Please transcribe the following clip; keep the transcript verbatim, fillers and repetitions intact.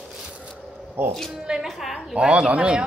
어. กินเลยไหมคะ หรือว่า 아, 나는 กินมาแล้ว